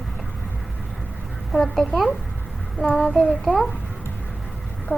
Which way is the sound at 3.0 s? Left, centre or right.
Centre.